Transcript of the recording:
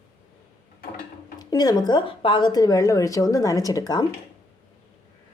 ഇനി നമുക്ക് പാകത്തിന് വെള്ളം ഒഴിച്ച് ഒന്ന് നനച്ചെടുക്കാം.